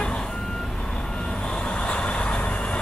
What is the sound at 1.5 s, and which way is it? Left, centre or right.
Vehicle, left.